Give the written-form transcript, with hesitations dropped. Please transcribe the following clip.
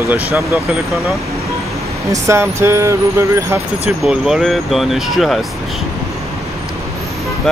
گذاشتم داخل کانال. این سمت روبروی هفت تیر بلوار دانشجو هستش.